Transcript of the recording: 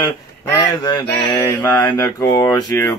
There's a day, mind the course you.